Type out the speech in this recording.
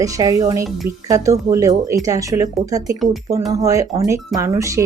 শাড়ি অনেক বিখ্যাত হলেও এটা আসলে কোথা থেকে উৎপন্ন হয় অনেক মানুষ।